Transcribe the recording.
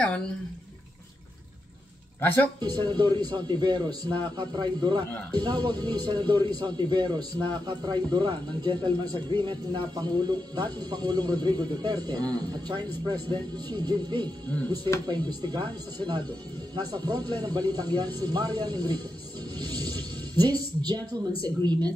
Ngayon, pasok! Senador Risa Hontiveros na katraidora. Tinawag ni Senador Risa Hontiveros na katraidora ng Gentleman's Agreement na dating Pangulong Rodrigo Duterte at Chinese President Xi Jinping. Gusto yan paimbestigahan sa Senado. Nasa frontline ng balitang yan si Marian Enriquez. This gentleman's agreement.